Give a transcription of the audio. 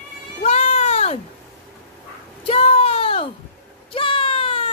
1, 2, jump!